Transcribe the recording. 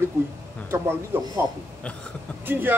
你跪，甘愿你用看肥，真正。